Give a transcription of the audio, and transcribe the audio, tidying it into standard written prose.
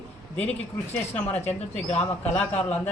దీనికి కృషి చేసిన మన చందుర్తి గ్రామ కళాకారులందరికీ.